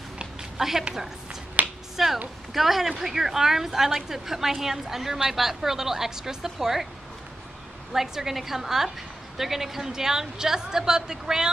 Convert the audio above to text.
A hip thrust. So go ahead and put your arms, I like to put my hands under my butt for a little extra support. Legs are going to come up. They're going to come down just above the ground.